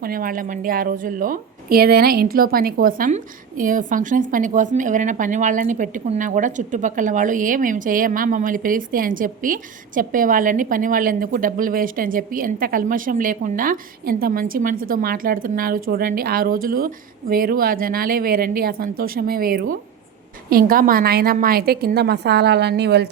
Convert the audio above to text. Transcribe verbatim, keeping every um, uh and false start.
వాళ్ళమండి ఆ రోజుల్లో. ఏదైనా ఇంట్లో పని కోసం, ఫంక్షన్స్ పని కోసం ఎవరైనా పని వాళ్ళని పెట్టుకున్నా కూడా చుట్టుపక్కల వాళ్ళు ఏ మేము చేయమా మమ్మల్ని పిలిస్తే అని చెప్పి చెప్పేవాళ్ళని. పని వాళ్ళు ఎందుకు, డబ్బులు వేస్ట్ అని చెప్పి. ఎంత కల్మషం లేకుండా ఎంత మంచి మనసుతో మాట్లాడుతున్నారు చూడండి. ఆ రోజులు వేరు, ఆ జనాలే వేరండి, ఆ సంతోషమే వేరు. ఇంకా మా నాయనమ్మ అయితే కింద మసాలాలన్నీ.